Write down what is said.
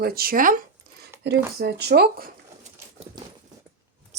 Плече, рюкзачок.